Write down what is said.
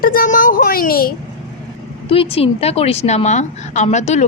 জামাও হয়নি। তুই চিন্তা করিস না মা, আমরা তো।